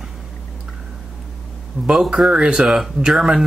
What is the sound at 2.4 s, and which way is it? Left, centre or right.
Speech, centre.